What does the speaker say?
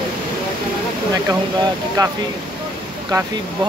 मैं कहूँगा कि काफ़ी बहुत।